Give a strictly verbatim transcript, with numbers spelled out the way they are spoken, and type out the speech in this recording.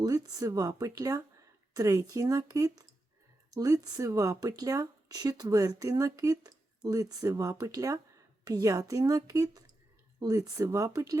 Лицева петля, третій накид, лицева петля, четвертий накид, лицева петля, п'ятий накид, лицева петля.